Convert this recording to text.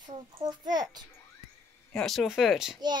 Sore foot. You got a sore foot? Yeah.